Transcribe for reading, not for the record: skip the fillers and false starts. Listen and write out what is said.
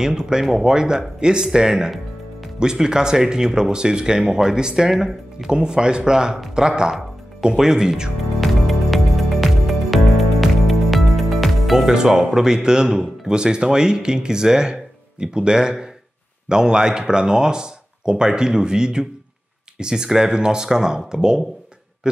Para hemorroida externa. Vou explicar certinho para vocês o que é hemorroida externa e como faz para tratar. Acompanhe o vídeo. Bom, pessoal, aproveitando que vocês estão aí, quem quiser e puder, dá um like para nós, compartilhe o vídeo e se inscreve no nosso canal, tá bom?